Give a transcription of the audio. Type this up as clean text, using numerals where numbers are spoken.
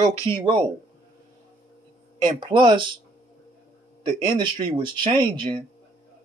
Key role. And plus, the industry was changing.